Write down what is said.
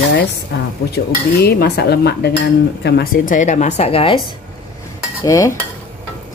Guys, pucuk ubi masak lemak dengan ikan masin saya dah masak guys. Okey.